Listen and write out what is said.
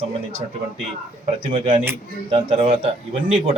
సంబంధించినటువంటి ప్రతిమ కానీ, దాని తర్వాత ఇవన్నీ కూడా.